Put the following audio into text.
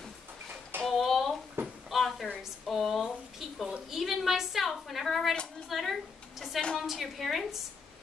All authors, all people, even myself, whenever I write a newsletter to send home to your parents,